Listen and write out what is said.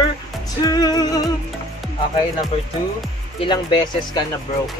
2. Okay, number 2. Ilang beses ka na broken?